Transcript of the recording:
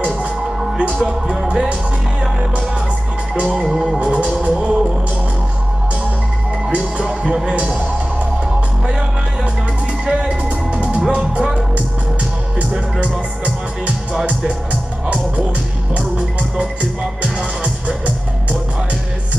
Lift up your head, ye everlasting doors. Lift up your head. Higher, higher, not the dead. Long time. Pretend the Rasta man in God dead. A whole heap of rumor, dirty Babylon a spread. But I listen.